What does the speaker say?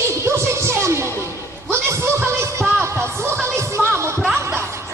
Дуже чемними. Вони слухались тата, слухались маму, правда?